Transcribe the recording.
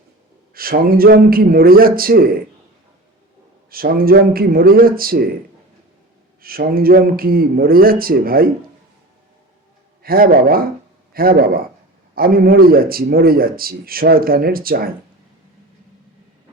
সংযম কি মরে যাচ্ছে? সংযম কি মরে যাচ্ছে? সংযম কি মরে যাচ্ছে ভাই? হ্যাঁ বাবা, হ্যাঁ বাবা, আমি মরে যাচ্ছি, মরে যাচ্ছি, শয়তানের চাই।